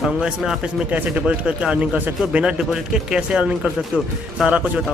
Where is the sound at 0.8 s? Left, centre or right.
Right.